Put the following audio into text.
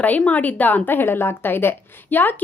Try ಮಾಡಿದ್ದ ಅಂತ ಹೇಳಲಾಗ್ತಾ ಇದೆ. ಯಾಕೆ?